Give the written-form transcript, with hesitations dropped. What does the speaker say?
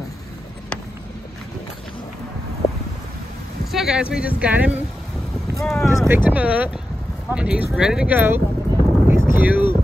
So guys, we just got him, just picked him up, and he's ready to go. He's cute.